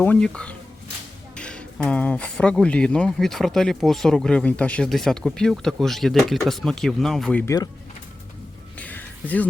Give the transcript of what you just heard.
Тонік Фраголіно від Фрателі по 40 гривень та 60 копійок. Також є декілька смаків на вибір. Зі